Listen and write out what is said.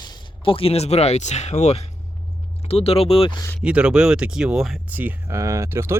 Поки не збираються. Во. Тут доробили і доробили такі о, ці трьохточки.